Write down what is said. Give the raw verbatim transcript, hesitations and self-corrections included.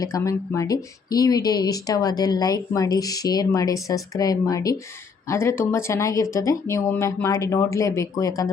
Comment ಮಾಡಿ. ಈ video ಇಷ್ಟವಾದರೆ ಲೈಕ್ ಮಾಡಿ, ಶೇರ್ ಮಾಡಿ, ಸಬ್ಸ್ಕ್ರೈಬ್ ಮಾಡಿ. ಆದರೆ ತುಂಬ ಚೆನ್ನಾಗಿರ್ತದೆ, ನೀವು ಒಮ್ಮೆ ಮಾಡಿ ನೋಡಲೇಬೇಕು, ಯಾಕಂದರೆ.